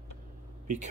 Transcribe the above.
Because